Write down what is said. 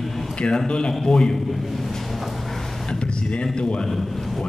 Que dando el apoyo al presidente o al